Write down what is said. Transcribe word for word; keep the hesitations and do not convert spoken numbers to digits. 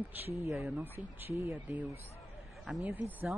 Sentia, eu não sentia Deus. A minha visão.